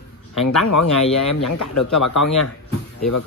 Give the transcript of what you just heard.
Hàng tấn mỗi ngày em vẫn cắt được cho bà con nha. Thì bà